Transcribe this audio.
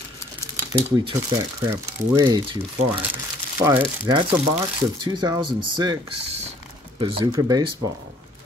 I think we took that crap way too far. But that's a box of 2006 Bazooka Baseball.